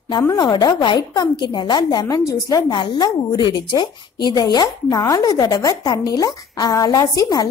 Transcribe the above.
நம்மளோட white pumpkin எல்லாம் lemon ஜூஸ்ல நல்லா ஊறிடுச்சு. இதைய 4 தடவை தண்ணியில அலாசி நல்லா.